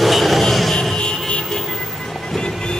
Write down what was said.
(no speech)